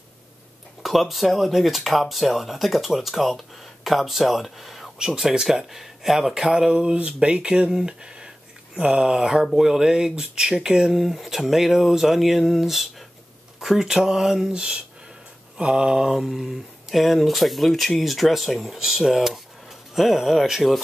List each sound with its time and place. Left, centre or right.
0.8 s speech: centre
4.9 s speech: centre
10.9 s speech: centre
14.5 s speech: right; by 20.8 s centre